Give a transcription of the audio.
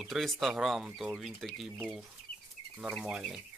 300 грам, то він такий був нормальний.